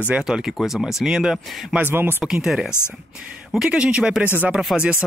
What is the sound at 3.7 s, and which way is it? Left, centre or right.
Speech, centre.